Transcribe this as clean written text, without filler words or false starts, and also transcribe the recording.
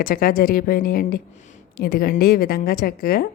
చకచకా జరిగిపోయినాయండి. ఇదిగోండి ఈ విధంగా చక్కగా.